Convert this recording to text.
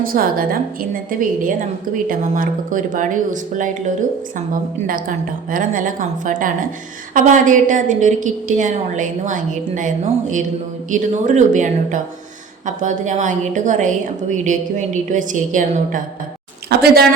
സ്വാഗതം. ഇന്നത്തെ വീഡിയോ നമുക്ക് വീട്ടമ്മമാർക്കൊക്കെ ഒരുപാട് യൂസ്ഫുൾ ആയിട്ടുള്ളൊരു സംഭവം ഉണ്ടാക്കാം കേട്ടോ. വേറെ നല്ല കംഫർട്ടാണ്. അപ്പോൾ ആദ്യമായിട്ട് അതിന്റെ ഒരു കിറ്റ് ഞാൻ ഓൺലൈനിൽ നിന്ന് വാങ്ങിയിട്ടുണ്ടായിരുന്നു. 200 രൂപയാണ് കേട്ടോ. അപ്പോൾ അത് ഞാൻ വാങ്ങിയിട്ട് കുറേ, അപ്പോൾ വീഡിയോയ്ക്ക് വേണ്ടിയിട്ട് വെച്ചിരിക്കുകയായിരുന്നു കേട്ടോ. അപ്പോൾ ഇതാണ്.